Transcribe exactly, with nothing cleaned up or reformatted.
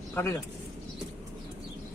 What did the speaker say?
কাটে।